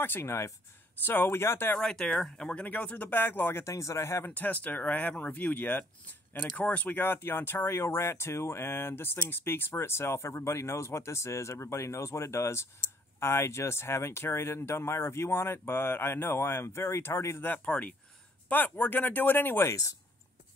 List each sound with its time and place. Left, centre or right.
0.0 s speech: left
1.8 s speech: centre; by 3.7 s left
3.7 s speech: left
4.3 s speech: left
17.5 s speech: left
19.7 s speech: left